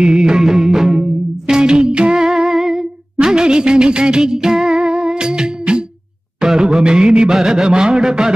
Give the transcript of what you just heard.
சரிக மகரி சனி சரிக. பருவமேனி பரதமாட.